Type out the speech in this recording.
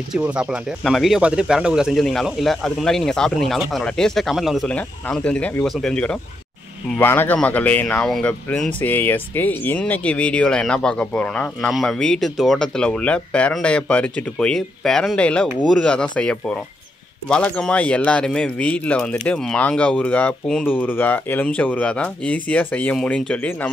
எச்சி ஊறும் சாப்பிடலான்ட்டு. நம்ம வீடியோ பார்த்துட்டு பிரண்டை ஊறுகாய் செஞ்சிருந்தீங்கனாலும் இல்லை அதுக்கு முன்னாடி நீங்கள் சாப்பிட்ருந்தீங்கனாலும் அதனோட டேஸ்ட்டை கமெண்ட்ல வந்து சொல்லுங்கள். நானும் தெரிஞ்சுக்கிறேன், வியூவர்ஸும் தெரிஞ்சுக்கட்டும். வணக்கம் மக்களே, நான் உங்கள் பிரின்ஸ் ஏஎஸ்கே. இன்றைக்கி வீடியோவில் என்ன பார்க்க போகிறோன்னா, நம்ம வீட்டு தோட்டத்தில் உள்ள பிரண்டையை பறிச்சுட்டு போய் பிரண்டையில் ஊறுகாய் தான் செய்ய போகிறோம். வழக்கமாக எல்லாருமே வீட்டில் வந்துட்டு மாங்காய் ஊறுகாய், பூண்டு ஊறுகாய், எலுமிச்சை ஊறுகாய் தான் ஈஸியாக செய்ய முடியும்னு சொல்லி நம்ம